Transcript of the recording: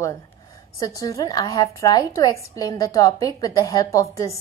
So children, I have tried to explain the topic with the help of this.